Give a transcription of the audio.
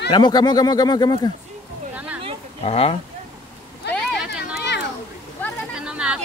La mosca, mosca, mosca, mosca, mosca. Ajá.